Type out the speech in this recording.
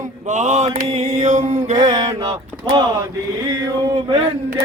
വാണിയും ഗണപതിയുമെന്റെ.